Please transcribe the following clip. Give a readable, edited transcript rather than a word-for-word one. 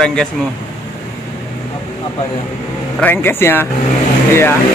Rengkesmu. Apanya? Rengkesnya. Iya.